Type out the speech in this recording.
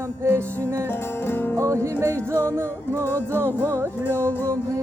Peşine, Ahli meydanına da varalım.